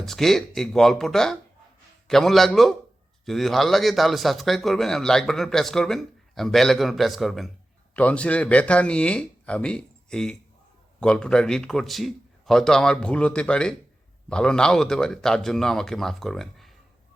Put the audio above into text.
আজকের এই গল্পটা কেমন লাগলো? যদি ভালো লাগে তাহলে সাবস্ক্রাইব করবেন এবং like button press করবেন এবং bell icon press করবেন। টনসিলের ব্যথা নিয়ে আমি এই গল্পটা রিড করছি। হয়তো আমার ভুল হতে পারে, ভালো নাও হতে পারে, তার জন্য আমাকে মাফ করবেন।